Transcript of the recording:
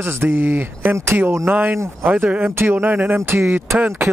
This is the MT-09, either MT-09 and MT-10.